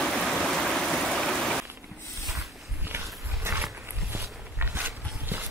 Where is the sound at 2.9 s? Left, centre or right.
Right.